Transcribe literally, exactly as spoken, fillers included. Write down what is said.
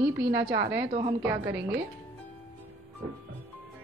पीना चाह रहे हैं तो हम क्या करेंगे।